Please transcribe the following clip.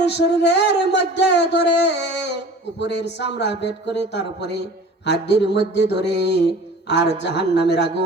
শরীরের মধ্যে ধরে, উপরের চামড়া বেট করে তারপরে হাড্ডির মধ্যে ধরে, আর জাহান্নামের আগুন।